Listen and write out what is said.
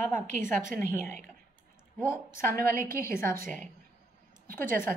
आपके हिसाब से नहीं आएगा, वो सामने वाले के हिसाब से आएगा, उसको जैसा।